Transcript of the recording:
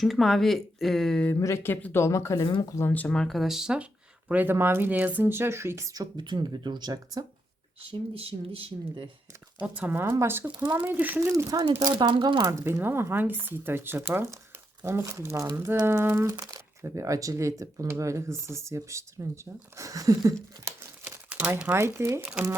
Çünkü mavi mürekkepli dolma kalemimi kullanacağım arkadaşlar. Buraya da maviyle yazınca şu ikisi çok bütün gibi duracaktı. Şimdi. O tamam. Başka kullanmayı düşündüğüm bir tane daha damga vardı benim ama hangisiydi acaba? Onu kullandım. Tabii acele edip bunu böyle hızlı hızlı yapıştırınca. Ay haydi ama.